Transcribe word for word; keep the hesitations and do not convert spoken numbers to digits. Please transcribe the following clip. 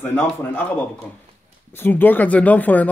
Seinen Namen von einem Araber bekommen. Snoop Dogg hat seinen Namen von einem